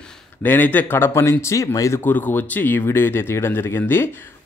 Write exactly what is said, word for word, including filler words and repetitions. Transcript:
నేనైతే కడప నుంచి మైదుకూరుకు వచ్చి ఈ వీడియో అయితే తీయడం జరిగింది.